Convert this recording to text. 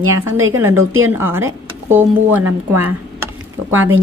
Nhà sang đây cái lần đầu tiên ở đấy, cô mua làm quà, quà về.